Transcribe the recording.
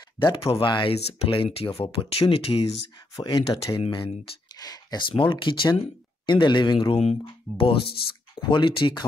that provides plenty of opportunities for entertainment. A small kitchen in the living room boasts quality.